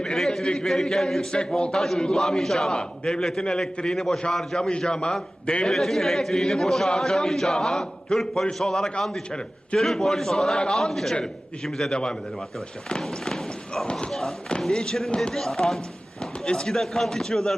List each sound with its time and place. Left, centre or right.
0.0 s a man's voice: centre
13.8 s speech: centre
14.1 s a man's voice: centre